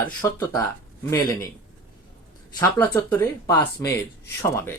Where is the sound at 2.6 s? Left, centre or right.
Centre.